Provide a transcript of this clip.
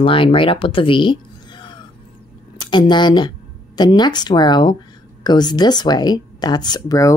Line right up with the V. And then the next row goes this way. That's row